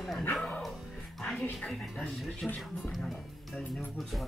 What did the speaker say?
ああいう低いベッドは首相しか持ってない。寝心地。